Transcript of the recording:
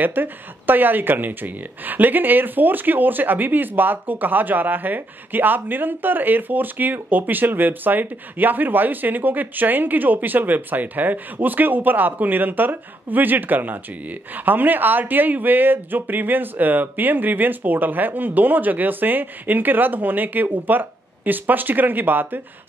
तैयारी करनी चाहिए। लेकिन एयरफोर्स की ओर से अभी भी इस बात को कहा जा रहा है कि आप निरंतर एयरफोर्स की ऑफिशियल वेबसाइट या फिर वायु सैनिकों के चयन की जो ऑफिशियल वेबसाइट है उसके ऊपर आपको निरंतर विजिट करना चाहिए। हमने आरटीआई वे जो PM grievance portal है उन दोनों जगह से इनके रद्द होने के ऊपर स्पष्टीकरण की बात।